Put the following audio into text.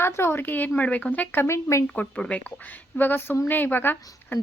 ಅವ್ರಿಗೆ ಏನು ಮಾಡಬೇಕು ಅಂದರೆ ಕಮಿಟ್ಮೆಂಟ್ ಕೊಟ್ಬಿಡ್ಬೇಕು. ಇವಾಗ ಸುಮ್ಮನೆ ಇವಾಗ.